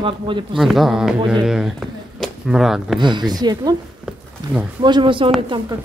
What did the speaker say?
Ovako bolje Ma da, jer je mrak, da ne bi. Svjetlo. Da. Možemo se one tam kako.